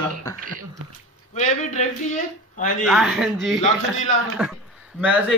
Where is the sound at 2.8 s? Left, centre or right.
Centre.